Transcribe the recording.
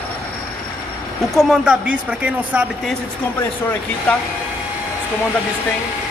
O comando da Biz, pra quem não sabe, tem esse descompressor aqui, tá? Esse comando da Biz tem.